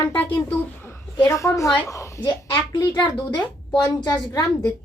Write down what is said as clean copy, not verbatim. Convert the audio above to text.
কিন্তু এরকম হয় যে 1 লিটার দুধে 50 গ্রাম।